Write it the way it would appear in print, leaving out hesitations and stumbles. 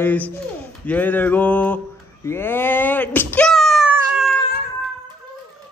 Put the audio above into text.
ये देखो ये।